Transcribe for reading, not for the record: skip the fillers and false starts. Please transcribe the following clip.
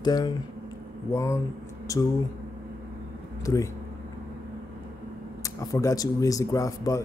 Them 1, 2, 3. I forgot to erase the graph, but